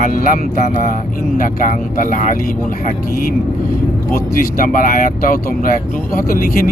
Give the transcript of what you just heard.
আল্লামতানা ইন্নাকা আনতাল আলিমুল হাকিম। 32 নাম্বার আয়াতটাও তোমরা একটু হয়তো লিখে।